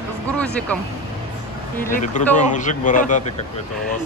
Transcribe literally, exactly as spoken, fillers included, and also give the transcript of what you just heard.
С грузиком. Или, кто? Или Другой мужик бородатый какой-то.